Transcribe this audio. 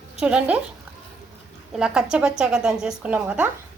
చూడండి, ఇలా కచ్చపచ్చగా దంచేసుకున్నాం కదా.